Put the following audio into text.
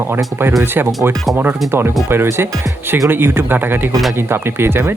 অনেক উপায় রয়েছে এবং ওয়েট কমানোর কিন্তু অনেক উপায় রয়েছে, সেগুলো ইউটিউব ঘাটাঘাটি করলে কিন্তু আপনি পেয়ে যাবেন।